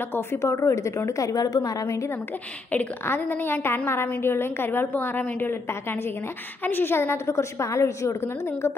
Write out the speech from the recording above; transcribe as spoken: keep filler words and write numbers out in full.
Coffee പൗഡറും എടുത്തിട്ടുണ്ട്. കരുവാളിപ്പ് മാറാൻ വേണ്ടി നമുക്ക് എടുക്കും. ആദ്യം തന്നെ ഞാൻ ടാൻ മാറാൻ വേണ്ടിയുള്ളതും കരുവാളിപ്പ് മാറാൻ വേണ്ടിയുള്ള ഒരു പാക്കാണ് ചെയ്യുന്നത്. അതിനുശേഷം അതിനകത്തോട്ട് കുറച്ച് പാലൊഴിച്ച് കൊടുക്കുന്നുണ്ട്. നിങ്ങൾക്ക്.